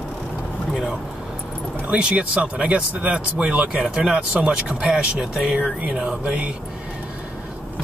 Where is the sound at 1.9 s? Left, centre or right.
Right.